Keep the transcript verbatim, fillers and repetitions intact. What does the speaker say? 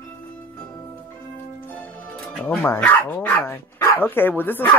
Oh my, oh my. Okay, well this is how.